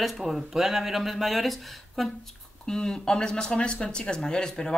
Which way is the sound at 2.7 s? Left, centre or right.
Centre.